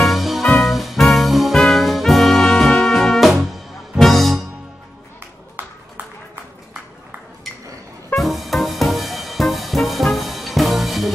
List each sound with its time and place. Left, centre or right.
0.0 s music: centre
5.6 s a sound: right
8.2 s music: centre